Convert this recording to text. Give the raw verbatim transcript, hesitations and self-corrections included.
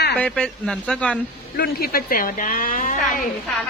ไปไปนั่นซะก่อน รุ่นที่ป้าแจ๋วได้ ค่ะ